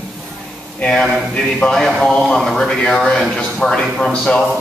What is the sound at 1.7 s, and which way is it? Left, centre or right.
A man's voice, centre.